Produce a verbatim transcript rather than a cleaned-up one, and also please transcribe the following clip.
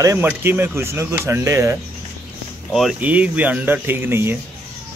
अरे मटकी में कुछ न कुछ अंडे है और एक भी अंडा ठीक नहीं है।